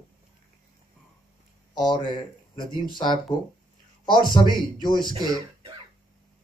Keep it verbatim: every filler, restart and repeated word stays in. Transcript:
और नदीम साहब को और सभी जो इसके।